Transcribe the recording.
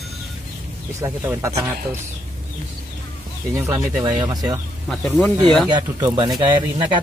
Wis lah kita wen 400. Ini klamite wae ya, Mas ya. Matur nuwun ki ya. Iki adu dombane kae Rina.